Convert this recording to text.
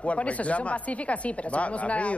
Por eso, si son pacíficas, sí, pero si vemos una